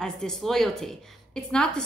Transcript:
as disloyalty. It's not